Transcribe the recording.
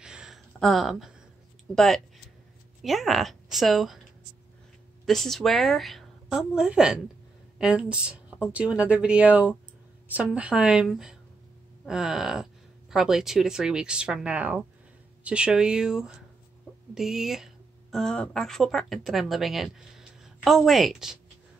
But yeah, so this is where I'm living, and I'll do another video sometime, probably 2 to 3 weeks from now, to show you the actual apartment that I'm living in. Oh wait.